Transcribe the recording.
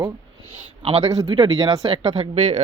আমাদের কাছে দুইটা ডিজাইন আছে, একটা থাকবে।